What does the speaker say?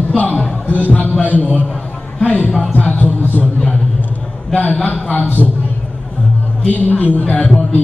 ต้องคือทำประโยชน์ให้ประชาชนส่วนใหญ่ ได้รับความสุข กินอยู่แต่พอดี